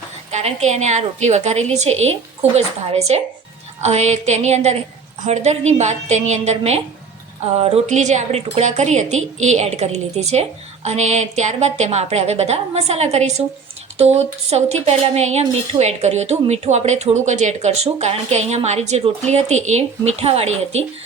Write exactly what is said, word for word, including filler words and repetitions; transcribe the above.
કારણ કે એને આ રોટલી વઘારેલી છે એ ખૂબ જ ભાવે છે. હવે તેની અંદર હળદરની બાદ તેની અંદર મેં રોટલી જે આપણે ટુકડા કરી હતી એ એડ કરી લીધી છે અને ત્યારબાદ તેમાં આપણે હવે બધા મસાલા કરીશું. તો સૌથી પહેલાં મેં અહીંયા મીઠું એડ કર્યું હતું. મીઠું આપણે થોડુંક જ એડ કરશું, કારણ કે અહીંયા મારી જે રોટલી હતી એ મીઠાવાળી હતી.